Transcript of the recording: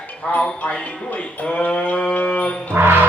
ชาวไทยด้วยเถิด